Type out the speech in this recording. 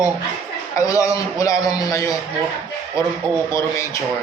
Ay, wala nang ngayon, puro, oo, puro major.